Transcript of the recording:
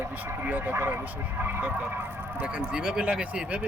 শুকরিয়া আদায় করা অবশ্যই দরকার। দেখেন যেভাবে লাগাইছে এভাবে।